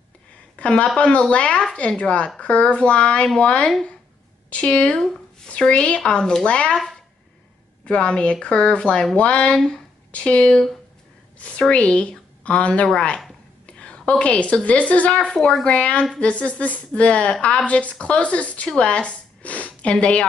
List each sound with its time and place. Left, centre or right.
0.6 s speech: left
7.8 s a woman's voice: left